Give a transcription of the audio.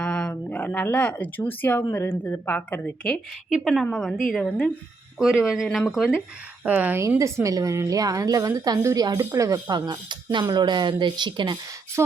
நல்லா ஜூஸியாகவும் இருந்தது பார்க்குறதுக்கே. இப்போ நம்ம வந்து இதை வந்து ஒரு வந்து நமக்கு வந்து இந்த ஸ்மெல் வரும் இல்லையா, அதில் வந்து தந்தூரி அடுப்பில் வைப்பாங்க நம்மளோட அந்த சிக்கனை. ஸோ.